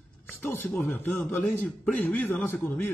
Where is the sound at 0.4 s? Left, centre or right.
Left.